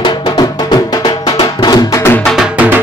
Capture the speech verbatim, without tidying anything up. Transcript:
(no speech)